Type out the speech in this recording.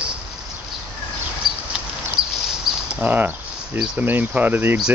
Here's the main part of the exhibit.